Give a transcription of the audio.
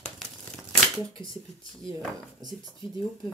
J'espère que ces petites vidéos peuvent